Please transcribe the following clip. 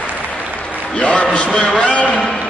The arms swing around.